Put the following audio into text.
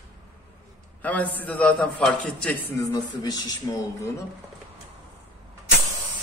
Hemen siz de zaten fark edeceksiniz nasıl bir şişme olduğunu.